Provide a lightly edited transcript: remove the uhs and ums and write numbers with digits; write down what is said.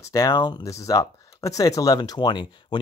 It's down, this is up. Let's say it's 1120. When